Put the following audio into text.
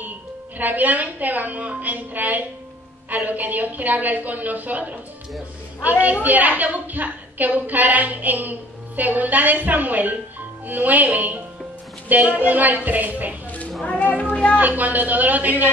Rápidamente vamos a entrar a lo que Dios quiere hablar con nosotros. Y quisiera que buscaran en Segunda de Samuel 9, del 1 al 13. Aleluya. Y cuando todo lo tengan